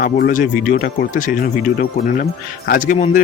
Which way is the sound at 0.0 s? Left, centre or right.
Left.